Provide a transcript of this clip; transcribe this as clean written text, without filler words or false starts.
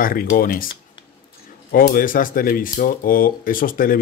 Barrigones o de esas televisores o esos televisores.